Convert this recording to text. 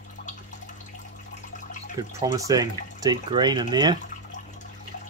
Good promising deep green in there.